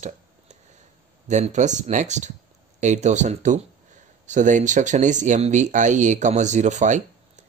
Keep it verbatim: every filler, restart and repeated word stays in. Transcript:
Then press next, eight thousand two. So the instruction is M V I A comma zero five.